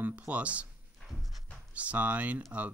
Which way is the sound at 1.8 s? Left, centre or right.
Centre.